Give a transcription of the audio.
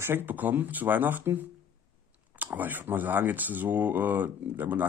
Geschenkt bekommen zu Weihnachten. Aber ich würde mal sagen, jetzt so, wenn man da